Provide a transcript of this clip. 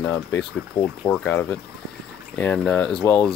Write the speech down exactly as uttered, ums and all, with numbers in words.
uh, basically pulled pork out of it, and uh, as well as.